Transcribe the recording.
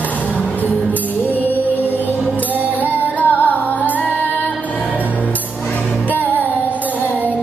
चेहरा है। कैसे।